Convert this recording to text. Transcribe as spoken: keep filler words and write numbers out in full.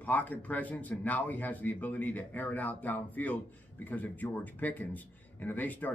Pocket presence, and now he has the ability to air it out downfield because of George Pickens. And if they start